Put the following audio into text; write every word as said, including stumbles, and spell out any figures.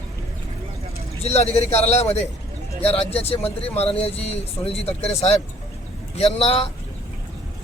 जिल्हाधिकारी कार्यालयामध्ये या राज्याचे मंत्री माननीय जी सुनीलजी तटकरे साहेब यांना.